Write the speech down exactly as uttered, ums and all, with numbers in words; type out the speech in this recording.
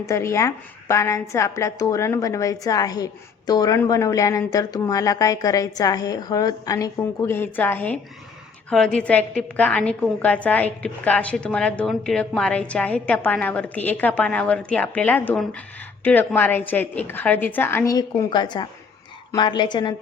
तर या पानांचं आपला तोरण बनवायचं आहे. तोरण बनवल्यानंतर तुम्हाला काय करायचं आहे, हळद आणि कुंकू घ्यायचं आहे. हळदीचा एक टिपका आणि कुंकाचा एक टिपका असे तुम्हाला दोन टिळक मारायचे आहेत त्या पानावरती. एका पानावरती आपल्याला दोन टिळक मारायचे आहेत, एक हळदीचा आणि एक कुंकाचा. मारल्याच्या नंतर.